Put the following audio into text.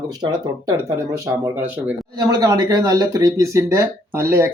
Book സ്റ്റാളിന് തൊട്ടടുത്താണ് നമ്മൾ ഷാമോൾ collection വരുന്നത്. നമ്മൾ കാണിക്കുന്നത് നല്ല 3 പീസിന്റെ നല്ല.